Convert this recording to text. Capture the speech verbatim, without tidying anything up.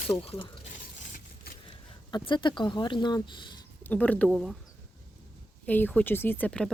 Сохла. А це така гарна бордова. Я її хочу звідси прибрати.